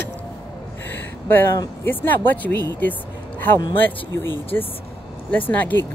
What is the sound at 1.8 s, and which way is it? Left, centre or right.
Speech, left.